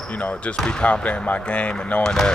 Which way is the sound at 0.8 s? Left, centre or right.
Left.